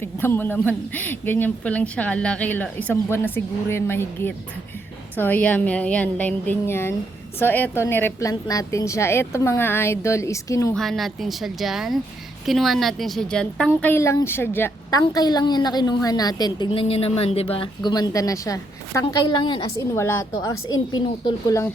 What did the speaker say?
Tignan mo naman, ganyan po lang siya kalaki. Isang buwan na siguro yan mahigit. So, ayan, lime din yan. So, eto, nireplant natin siya. Eto mga idol, is kinuha natin siya dyan. Kinuha natin siya dyan. Tangkay lang siya dyan. Tangkay lang yan na kinuha natin. Tignan nyo naman, di ba? Gumanda na siya. Tangkay lang yan, as in wala to. As in, pinutol ko lang.